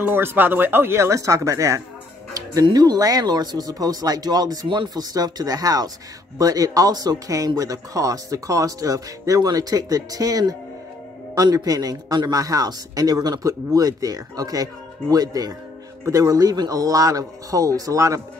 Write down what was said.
Landlords, by the way, oh yeah, let's talk about that. The new landlords were supposed to like do all this wonderful stuff to the house, but it also came with a cost. The cost of they were going to take the tin underpinning under my house and they were going to put wood there, okay, wood there. But they were leaving a lot of holes, a lot of